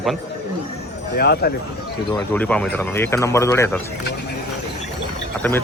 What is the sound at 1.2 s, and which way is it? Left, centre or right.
Speech, left.